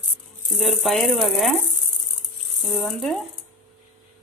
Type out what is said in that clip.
இது ஒரு பயிர் வகை. இது வந்து.